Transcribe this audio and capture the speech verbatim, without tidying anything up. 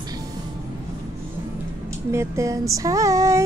Mittens, hi!